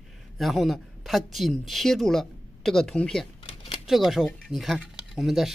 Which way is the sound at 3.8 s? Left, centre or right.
Centre.